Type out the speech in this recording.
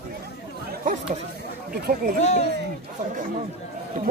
Кас, кас. Тут.